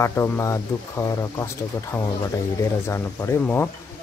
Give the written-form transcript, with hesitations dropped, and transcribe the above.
बाटोमा दुःख र कष्टको ठाउँहरूबाट हिँडेर जानु पर्यो। म।